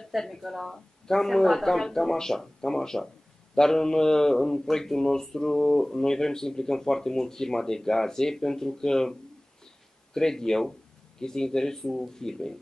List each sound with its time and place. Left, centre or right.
0.0 s speech: centre
10.1 s speech: centre